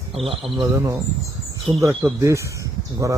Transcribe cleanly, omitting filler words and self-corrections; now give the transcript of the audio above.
আমরা যেন সুন্দর একটা দেশ গড়া।